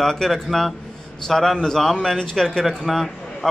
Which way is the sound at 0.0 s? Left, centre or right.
Centre.